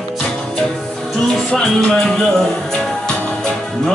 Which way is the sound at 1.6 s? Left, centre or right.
Centre.